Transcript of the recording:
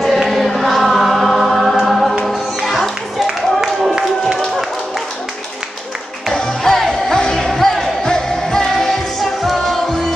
Das ist jetzt ohne Musik. Hey, hey, hey, hey, hey, sokoły.